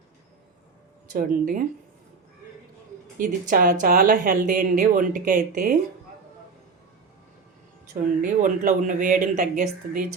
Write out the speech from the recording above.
చూడండి, ఇది చాలా హెల్దీ అండి ఒంటికైతే. చూడండి, ఒంట్లో ఉన్న వేడిని తగ్గిస్తుంది.